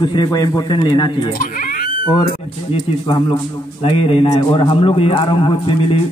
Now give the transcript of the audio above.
दूसरे को इम्पोर्टेंट लेना चाहिए और ये चीज़ को हम लोग लगे रहना है। और हम लोग ये आरंभ फैमिली।